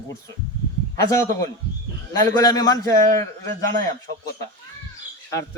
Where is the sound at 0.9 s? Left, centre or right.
Centre.